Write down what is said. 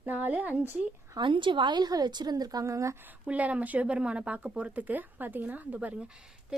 4, 5, 5 வாயில்கள் வச்சுருந்துருக்காங்கங்க உள்ளே நம்ம சிவபெருமானை பார்க்க போகிறதுக்கு. பார்த்தீங்கன்னா இந்த பாருங்க.